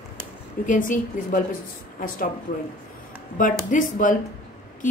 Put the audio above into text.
You can see this bulb has stopped glowing, but this bulb